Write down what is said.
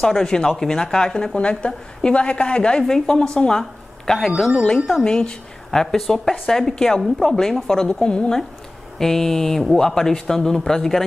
Original que vem na caixa, né? Conecta e vai recarregar e vê a informação lá, carregando lentamente. Aí a pessoa percebe que é algum problema fora do comum, né? Em o aparelho estando no prazo de garantia.